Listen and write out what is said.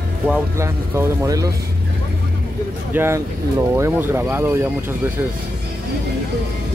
Cuautla, estado de Morelos. Ya lo hemos grabado ya muchas veces.